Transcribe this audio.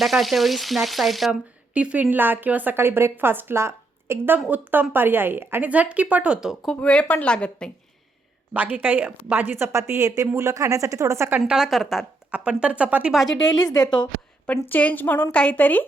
संध्याकाळच्या वेळी snacks item टिफिनला किंवा सकाळी ब्रेकफास्टला एकदम उत्तम पर्याय आहे आणि झटकीपट होतो, खूप वेळ पण लागत नाही. बाकी काही भाजी चपाती हे ते मुलं खाण्यासाठी थोडासा कंटाळा करतात. आपण तर चपाती भाजी डेलीच देतो, पण चेंज म्हणून काहीतरी.